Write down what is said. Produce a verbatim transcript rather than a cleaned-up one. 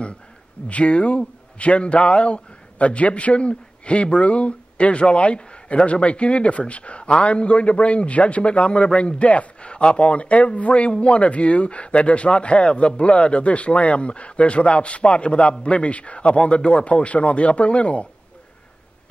Jew, Gentile, Egyptian, Hebrew, Israelite, it doesn't make any difference. I'm going to bring judgment, I'm going to bring death upon every one of you that does not have the blood of this lamb that is without spot and without blemish upon the doorpost and on the upper lintel.